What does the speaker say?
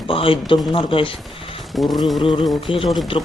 బా ఇద్దరు ఉన్నారు గైస్. ఉర్రి ఉర్రి ఉర్రి, ఒకే చోట ఇద్దరు.